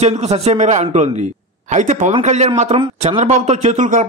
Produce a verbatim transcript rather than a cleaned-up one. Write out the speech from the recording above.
ససేమిరా అంటోంది. అయితే పవన్ కళ్యాణ్ మాత్రం చంద్రబాబుతో చేతులు కలప.